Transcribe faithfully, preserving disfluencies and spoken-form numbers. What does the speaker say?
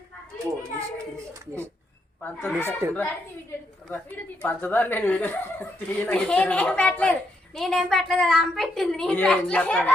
ఓ, list, list, list. పంచదార పంచదార లేని వీడియో టీ నాకు ఇచ్చారు. నేనేం పెట్టలేదు, నేనేం పెట్టలేదు, అది అమ్మ పెట్టింది, నేను పెట్టలేదు. ఏం చేస్తాను?